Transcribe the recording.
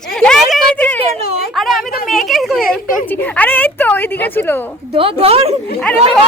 এই যে, এই যে। আরে আমি তো মেয়েকে হেল্প করছি। আরে এই তো ওইদিকে ছিল। ধর ধর। আরে।